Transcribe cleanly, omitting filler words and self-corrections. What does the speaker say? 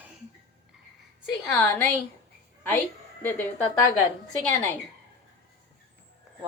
Sing anay. Ay, dito yung tatagan. Sing anay.